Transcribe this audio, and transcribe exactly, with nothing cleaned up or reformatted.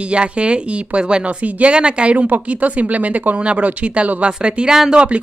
Maquillaje y pues bueno, si llegan a caer un poquito, simplemente con una brochita los vas retirando. Aplico